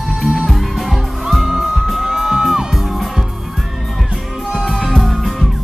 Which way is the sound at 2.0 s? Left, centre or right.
Centre.